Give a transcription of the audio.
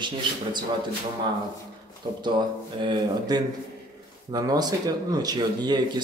Зручніше працювати двома, тобто один наносить, ну, чи однією.